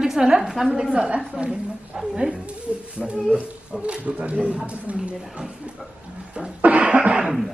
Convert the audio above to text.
देख्छ होला, राम्रो देख्छ होला है।